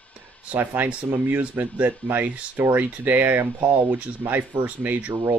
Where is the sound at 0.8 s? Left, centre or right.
Right.